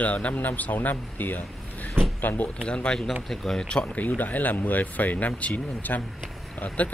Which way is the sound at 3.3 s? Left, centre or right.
Centre.